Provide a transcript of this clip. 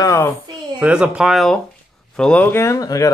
So there's a pile for Logan. We got